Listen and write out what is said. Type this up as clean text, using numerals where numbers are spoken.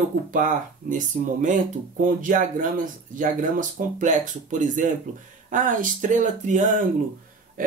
Preocupar nesse momento com diagramas complexos, por exemplo, estrela triângulo,